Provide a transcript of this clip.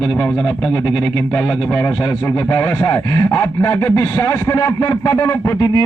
বাবাজান আপনাকে দেখে কিন্তু আল্লাহকে পাওয়ার আশায়, রাসূলকে পাওয়ার আশায় আপনাকে বিশ্বাস করে আপনার পাঠানো প্রতিদিন।